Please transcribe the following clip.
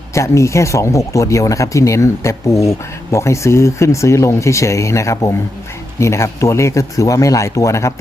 จะมีแค่ 26 ตัวเดียวนะครับที่เน้นแต่ปู่บอกให้ซื้อขึ้นซื้อลงเฉยๆนะครับผม นี่นะครับตัวเลขก็ถือว่าไม่หลายตัวนะครับ